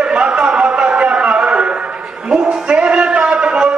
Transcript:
माता माता क्या कारण है? मुख से तात बोल।